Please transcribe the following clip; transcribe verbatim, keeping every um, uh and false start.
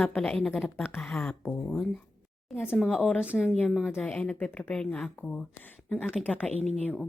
Nga pala ay naganap pa kahapon. Nga sa mga oras ng yan, mga day, ay nagpe-prepare nga ako ng aking kakainin ngayong.